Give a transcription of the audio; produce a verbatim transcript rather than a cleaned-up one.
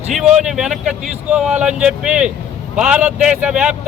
జీవోని వెనక్కి తీసుకోవాలని చెప్పి భారతదేశ వ్యాప్త.